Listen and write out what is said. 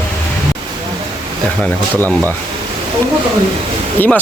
দেখরা নি কত লম্বা। ই মাছ।